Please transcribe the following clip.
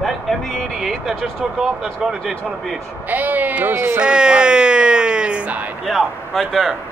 That MD-88 that just took off, that's going to Daytona Beach. Hey! There was a Hey! This side. Yeah, right there.